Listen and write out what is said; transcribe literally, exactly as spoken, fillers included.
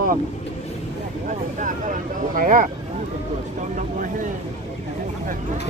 Saya.